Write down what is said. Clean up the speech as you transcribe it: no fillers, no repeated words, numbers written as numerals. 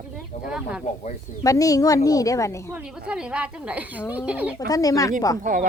แต่ว่าเรามักบอกไว้ซื้อ บัดนี้งวดนี้ได้บัดนี้ พวกนี้บ่ทันได้ว่าจังได โอ้บ่ทันได้มักบ่ คุณพ่อ